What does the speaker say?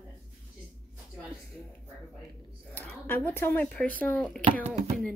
I will tell my personal account in the